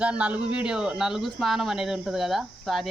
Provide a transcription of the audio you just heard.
నలుగు వీడియో, నలుగు స్నానం అనేది ఉంటుంది కదా, సో అది.